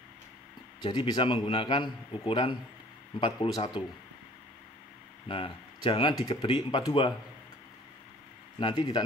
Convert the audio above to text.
Jadi bisa menggunakan ukuran 41. Nah, jangan diberi 42. Nanti tidak.